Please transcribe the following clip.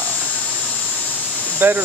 Better.